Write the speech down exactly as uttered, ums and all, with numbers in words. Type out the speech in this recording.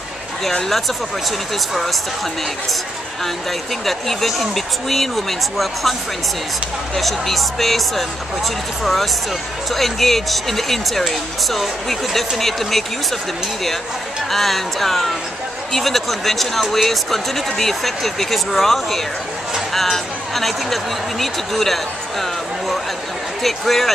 There are lots of opportunities for us to connect. And I think that even in between Women's World Conferences, there should be space and opportunity for us to, to engage in the interim. So we could definitely make use of the media, and um, even the conventional ways continue to be effective because we're all here. Um, and I think that we, we need to do that uh, more and, and take greater